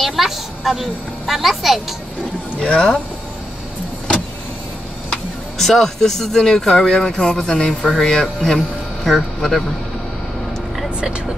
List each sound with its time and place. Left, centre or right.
0.0 s a woman's voice: centre
2.6 s speech: centre
5.6 s speech: centre
7.2 s speech: left
8.0 s speech: centre